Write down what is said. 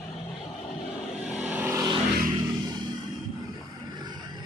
(no speech)